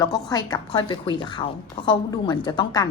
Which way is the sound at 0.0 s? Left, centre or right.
Centre.